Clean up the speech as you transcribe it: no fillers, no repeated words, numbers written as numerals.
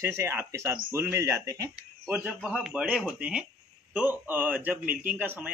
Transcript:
से आपके साथ घुल मिल जाते हैं। और जब वह बड़े होते हैं तो जब मिल्किंग का समय।